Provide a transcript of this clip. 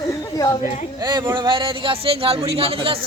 এই বড় ভাইরা এদিকে আসছেন, ঝালমুড়ি খান, এদিকে আসছেন।